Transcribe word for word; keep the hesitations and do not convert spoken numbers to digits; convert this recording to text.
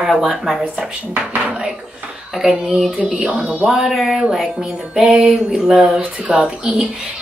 I want my reception to be like. Like I need to be on the water, like me and the bae, we love to go out to eat.